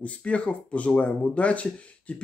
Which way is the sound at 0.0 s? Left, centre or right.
Left.